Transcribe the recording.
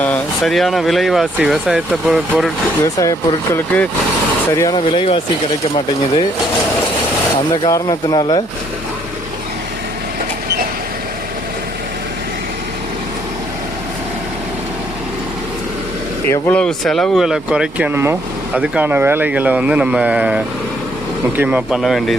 சரியான விலைவாசி, விவசாய பொருட்களுக்கு சரியான விலைவாசி கிடைக்க மாட்டேங்குது. அந்த காரணத்தினால எவ்வளவு செலவுகளை குறைக்கணுமோ அதுக்கான வேலைகளை வந்து நம்ம முக்கியமாக பண்ண வேண்டியது.